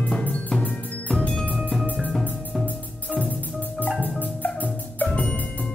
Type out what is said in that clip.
(no speech)